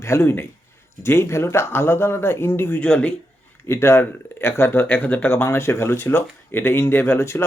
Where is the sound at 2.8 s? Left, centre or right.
Centre.